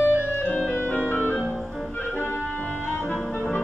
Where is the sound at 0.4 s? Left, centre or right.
Left.